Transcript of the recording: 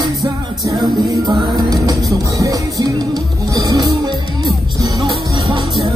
Tell me why. So I praise you when you're way.